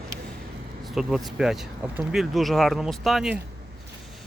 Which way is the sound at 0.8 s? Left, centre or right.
Centre.